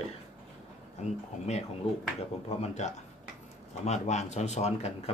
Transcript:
ทั้งของแม่ของลูกนะครับผมเพราะมันจะ สามารถวางซ้อนๆกันครับ